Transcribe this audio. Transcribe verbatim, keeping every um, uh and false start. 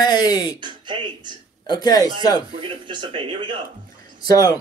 Hey. Hate. Okay, so we're gonna participate. Here we go. So.